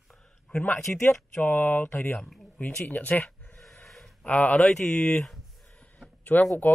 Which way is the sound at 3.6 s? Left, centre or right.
Centre.